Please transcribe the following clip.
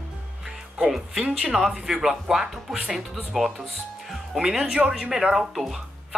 Com 29,4% dos votos, o Menino de Ouro de Melhor Autor